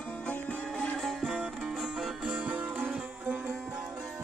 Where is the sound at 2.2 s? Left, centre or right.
Centre.